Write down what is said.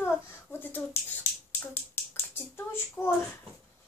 Вот эту вот когтеточку.